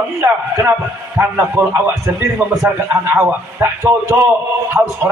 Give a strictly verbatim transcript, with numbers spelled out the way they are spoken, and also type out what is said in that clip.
Enggak. Kenapa? Karena kalau awak sendiri membesarkan anak awak tak cocok, harus orang.